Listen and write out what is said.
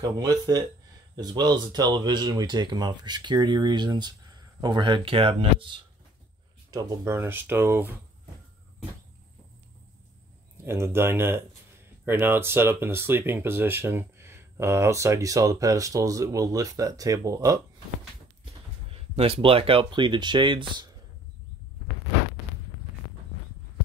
Come with it, as well as the television. We take them out for security reasons. Overhead cabinets, double burner stove, and the dinette. Right now it's set up in the sleeping position. Outside you saw the pedestals that will lift that table up. Nice blackout pleated shades.